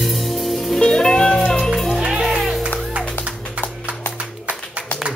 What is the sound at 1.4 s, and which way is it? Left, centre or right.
Music, centre.